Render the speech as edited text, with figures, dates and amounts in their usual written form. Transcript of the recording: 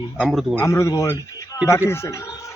अमृत gold. अमृत gold, बाकी.